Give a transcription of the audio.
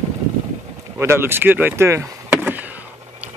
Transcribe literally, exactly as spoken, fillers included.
Well, that looks good right there.